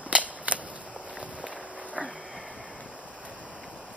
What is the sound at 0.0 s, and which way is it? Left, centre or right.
Cap gun, right.